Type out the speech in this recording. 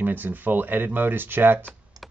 In full edit mode is checked.